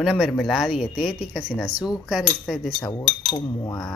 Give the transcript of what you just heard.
Una mermelada dietética sin azúcar, esta es de sabor como a